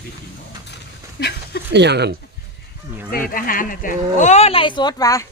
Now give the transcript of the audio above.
อีหยังกัน เศษอาหารนะจ๊ะโอ้ไล่สดวะ